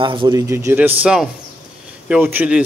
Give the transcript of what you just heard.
Árvore de direção, eu utilizei.